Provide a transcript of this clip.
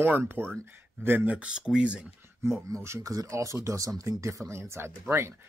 More important than the squeezing motion because it also does something differently inside the brain.